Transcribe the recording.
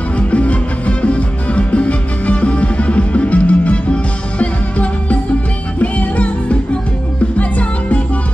เป็นคนสตรีที่รักสนุกชอบไปบุก